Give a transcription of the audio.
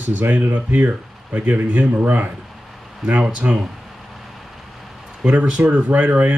I ended up here by giving him a ride. Now it's home. Whatever sort of writer I